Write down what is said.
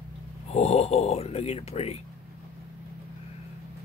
Oh, look at it pretty.